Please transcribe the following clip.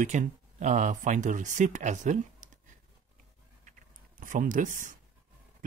We can find the receipt as well from this.